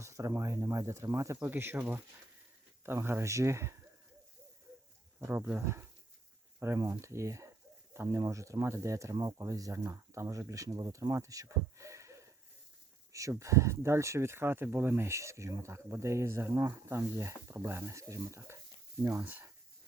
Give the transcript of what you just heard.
Тримаю, немає де тримати поки що, бо там гаражі роблю ремонт і там не можу тримати, де я тримав колись зерно. Там вже більше не буду тримати, щоб далі від хати були миші, скажімо так. Бо де є зерно, там є проблеми, скажімо так, нюанси.